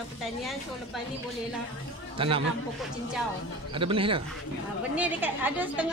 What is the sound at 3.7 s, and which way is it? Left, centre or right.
Speech, centre.